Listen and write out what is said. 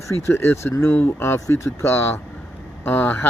Feature is a new feature called.